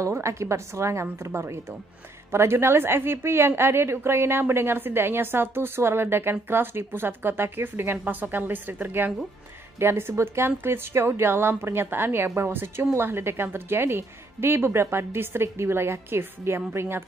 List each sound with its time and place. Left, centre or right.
0.0 s a woman's voice: right